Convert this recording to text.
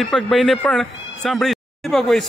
દીપકભાઈને પણ સાંભળી. દીપકભાઈ.